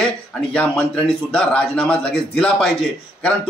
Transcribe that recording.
आणि या मंत्र्यांनी सुद्धा राजीनामा लगेच दिला पाहिजे, कारण.